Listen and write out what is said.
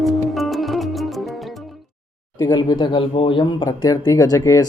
கல்பிதகல்போயம் பிரத்யர்த்தி கஜகேச.